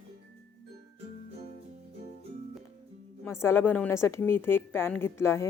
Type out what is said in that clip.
मसाला बनवण्यासाठी मी इथे एक पॅन घेतला आहे.